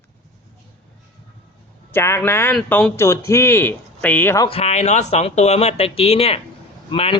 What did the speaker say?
จากนั้นตรงจุดที่ตีเขาคลายน็อต2ตัวเมื่อตะกี้เนี่ยมัน